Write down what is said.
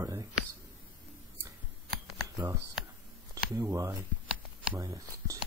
X plus 2y minus